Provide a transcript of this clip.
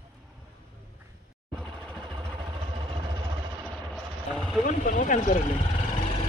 तो पण काय करले.